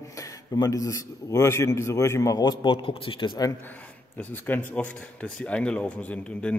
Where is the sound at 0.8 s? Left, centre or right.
Left.